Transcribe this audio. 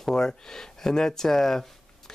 For, and that's